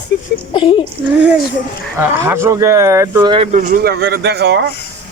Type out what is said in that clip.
হাসোকে একটু একটু সোজা করে দেখাও।